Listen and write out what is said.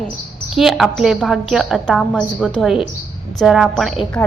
की आपले भाग्य आता मजबूत होईल. जर आपण एखाद्या.